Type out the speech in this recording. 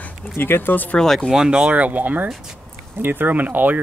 You get those for like $1 at Walmart, and you throw them in all your